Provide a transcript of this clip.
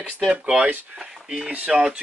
Next step, guys, is to